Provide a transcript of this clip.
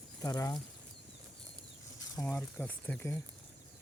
তারা আমার কাছ থেকে।